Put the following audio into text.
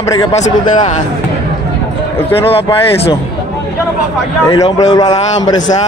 ¿Qué pasa que usted da? Usted no da para eso. El hombre de los alambres, ¿sabe?